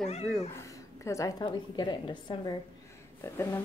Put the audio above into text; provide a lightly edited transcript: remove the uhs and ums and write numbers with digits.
The roof, because I thought we could get it in December, but the number.